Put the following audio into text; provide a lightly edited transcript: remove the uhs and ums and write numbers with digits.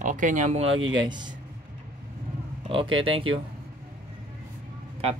Oke, nyambung lagi guys. Oke, thank you. Cut.